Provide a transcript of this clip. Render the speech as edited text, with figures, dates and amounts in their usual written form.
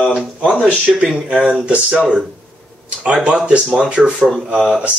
On the shipping and the seller, I bought this monitor from a